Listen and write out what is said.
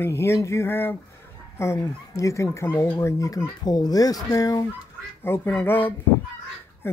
Hinge you have, you can come over and you can pull this down, open it up, and